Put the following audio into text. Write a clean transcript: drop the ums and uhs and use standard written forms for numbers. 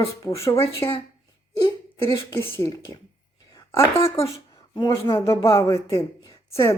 Розпушувача і трішки сільки. А також можна додати це.